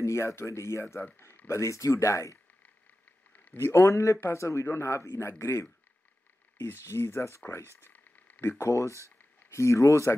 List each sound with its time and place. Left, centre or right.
0.0 s speech: left
3.5 s speech: left
9.5 s speech: left